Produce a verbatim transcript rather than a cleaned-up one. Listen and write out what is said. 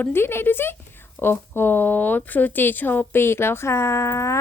ที่ไหนดูสิ โอ้โห ซูจิโชว์ปีกแล้วค่ะ